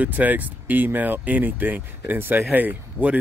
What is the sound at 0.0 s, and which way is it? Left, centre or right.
Speech, right.